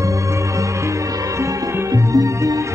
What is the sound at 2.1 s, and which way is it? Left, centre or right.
Music, right.